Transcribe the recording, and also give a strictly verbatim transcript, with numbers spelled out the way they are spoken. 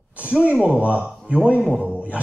強い者は弱い者を養